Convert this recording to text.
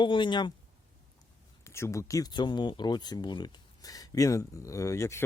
Чубуки в цьому році будуть. Він, якщо